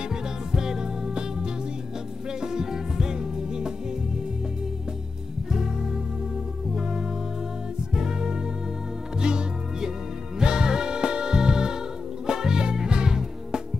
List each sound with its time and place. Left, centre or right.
0.1 s music: centre
5.5 s music: centre